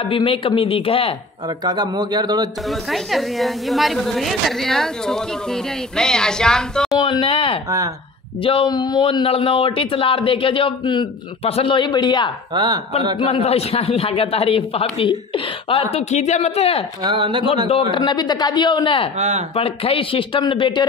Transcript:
अभी में कमी दिखे है। अरे काका मुंह यार थोड़ो ये कई कर रहा है, ये मारी बुरे कर रहा है, चौकी खेल रहा है। नहीं अशान तो ने। हाँ। जो मो नलनोटी चलार देखे जो पसंद होई बढ़िया। हाँ, पण मन तो शान लागत आ रही पापी। और तू खींचे मत। हाँ, वो डॉक्टर ने भी दिखा दियो उन्हें। हाँ। पण कई सिस्टम ने बैठे।